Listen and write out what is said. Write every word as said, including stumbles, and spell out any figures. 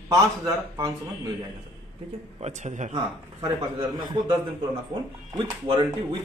पाँच हजार पाँच सौ में मिल जाएगा सर, ठीक है। पाँच हजार। हाँ, साढ़े पाँच हजार में आपको दस दिन पुराना phone with warranty with.